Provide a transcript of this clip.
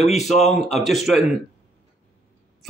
A wee song I've just written.